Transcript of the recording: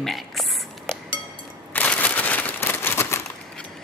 Mix.